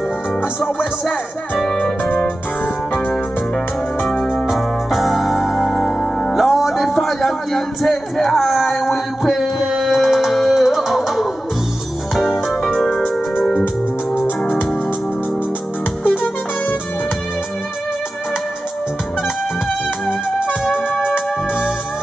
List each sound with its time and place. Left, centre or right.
0.4 s music: left
2.1 s keyboard: left
3.1 s music: centre
12.4 s music: centre
13.4 s organ: centre
16.0 s music: left